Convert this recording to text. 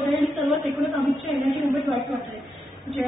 आणि सर्वात एकूणच अमितच्या येण्याची मुंबईत वाईट वाटत आहे.